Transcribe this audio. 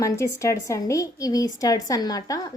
మంచి స్టడ్స్ అండి. ఇవి స్టడ్స్ అన్నమాట.